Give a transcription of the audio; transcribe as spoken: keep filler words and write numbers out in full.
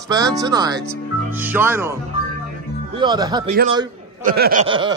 Band tonight. Shine on. We are the happy hello.